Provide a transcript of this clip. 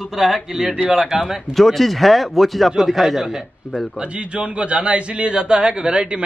सुथरा है, क्लियरिटी वाला काम है। जो चीज है वो चीज आपको दिखाई जा रही है। बिल्कुल। अजीत जोन को जाना इसीलिए जाता है कि वैरायटी।